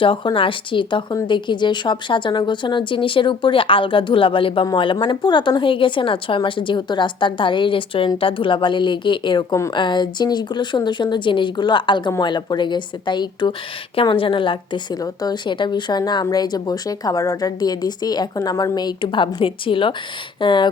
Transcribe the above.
যখন আসছি তখন দেখি যে সব সাজানো গোছানো জিনিসের উপরে আলগা ধুলাবালি বা ময়লা, মানে পুরাতন হয়ে গেছে না 6 মাসে, যেহেতু রাস্তার ধারেই রেস্টুরেন্টটা, ধুলাবালি লেগে এরকম জিনিসগুলো, সুন্দর সুন্দর জিনিসগুলো আলগা ময়লা পড়ে গেছে, তাই একটু কেমন যেন লাগতেছিল। তো সেটা বিষয় না, আমরা এই যে বসে খাবার অর্ডার দিয়ে দিছি। এখন আমার মেয়ে একটু ভাব নিচ্ছিল।